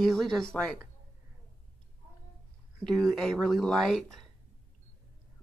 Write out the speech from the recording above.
Usually just like do a really light